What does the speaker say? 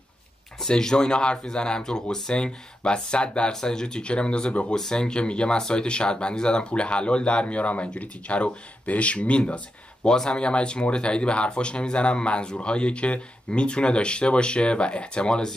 سجده و اینا حرف می‌زنه، همینطور حسین و 100% اینجا تیکه رو میندازه به حسین که می‌گه من سایت شرط بندی زدم، پول حلال در میارم و اینجوری تیکه رو بهش میندازه. باز هم می‌گم من هیچ مورد تاییدی به حرفاش نمی‌زنم، منظورهایی که می‌تونه داشته باشه و احتمال.